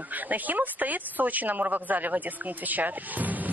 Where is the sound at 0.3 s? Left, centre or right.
Right.